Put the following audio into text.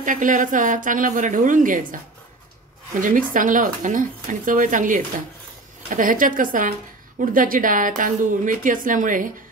टाकल्यावर असा चांगला बरं ढवळून घ्यायचा, म्हणजे मिक्स चांगला होता ना आणि चवय चांगली येता. आता ह्याच्यात कसा उडदाची डाळ, तांदूळ, मेथी असल्यामुळे.